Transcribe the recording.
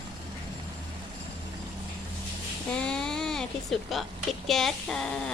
ที่สุดก็ปิดแก๊สค่ะ